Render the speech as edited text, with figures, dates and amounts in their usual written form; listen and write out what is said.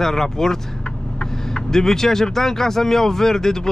În raport. De obicei așteptam ca să-mi iau verde după.